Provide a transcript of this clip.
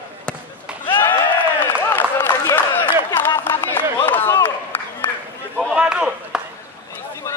Vamos lá, Du!